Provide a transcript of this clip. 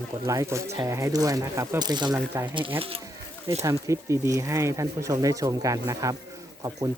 กดไลค์กดแชร์ให้ด้วยนะครับ เพื่อเป็นกำลังใจให้แอด ได้ทำคลิปดีๆ ให้ท่านผู้ชมได้ชมกันนะครับ ขอบคุณ